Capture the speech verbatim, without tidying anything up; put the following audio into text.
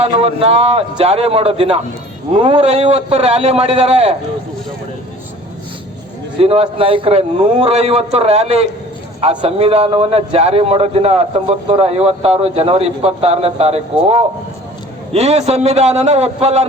ಸಂವಿಧಾನವನ್ನ ಜಾರಿ ಮಾಡೋ ದಿನ ನೂರೈವತ್ತು ರ್ಯಾಲಿ ಮಾಡಿದ್ದಾರೆ ಶ್ರೀನಿವಾಸ್ ನಾಯ್ಕರೇ. ನೂರೈವತ್ತು ರ್ಯಾಲಿ. ಆ ಸಂವಿಧಾನವನ್ನ ಜಾರಿ ಮಾಡೋ ದಿನ ಹತ್ತೊಂಬತ್ ನೂರ ಐವತ್ತಾರು ಜನವರಿ ಇಪ್ಪತ್ತಾರನೇ ತಾರೀಕು. ಈ ಸಂವಿಧಾನನ ಒಪ್ಪಲ್ಲ.